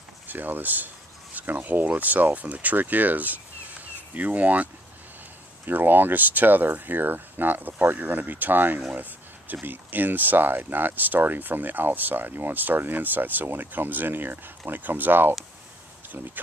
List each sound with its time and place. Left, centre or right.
0.3 s speech: right
5.7 s speech: right